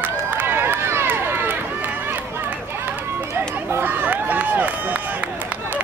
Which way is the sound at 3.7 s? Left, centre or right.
Right.